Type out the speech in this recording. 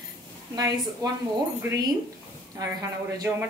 Nice one more green, அழகான ஒரு.